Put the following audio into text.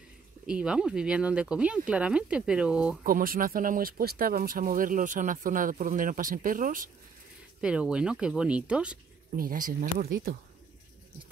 Y vamos, vivían donde comían, claramente, pero... Como es una zona muy expuesta, vamos a moverlos a una zona por donde no pasen perros. Pero bueno, qué bonitos. Mira, ese es más gordito.